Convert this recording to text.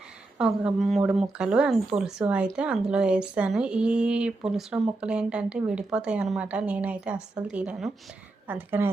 ఒక 3 ముక్కలు అండ్ పులుసు అయితే అందులో వేసాను. ఈ పులుసులో ముక్కలు ఏంటంటే విడిపోతాయి అనమాట. నేనైతే అస్సలు తీయలేను, అందుకని.